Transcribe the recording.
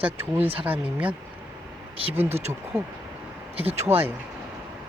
좋은 사람이면 기분도 좋고 되게 좋아요.